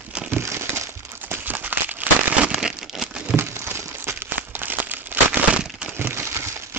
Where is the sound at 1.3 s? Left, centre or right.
Right.